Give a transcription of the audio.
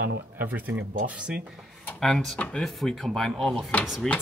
Everything above C. And if we combine all of these reads,